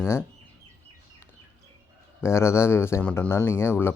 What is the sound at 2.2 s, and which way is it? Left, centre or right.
Speech, left.